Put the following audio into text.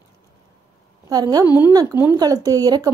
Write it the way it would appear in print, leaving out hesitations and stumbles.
பாருங்கள், முன்கழுத்து இறக்கம்.